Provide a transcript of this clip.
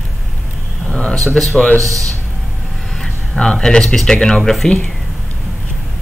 So this was LSB steganography.